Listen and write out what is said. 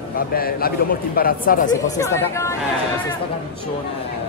Vabbè, la vedo molto imbarazzata, se fosse stata Riccione.